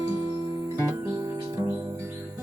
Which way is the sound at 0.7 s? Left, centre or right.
Right.